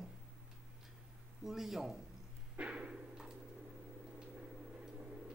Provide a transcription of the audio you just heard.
Leon.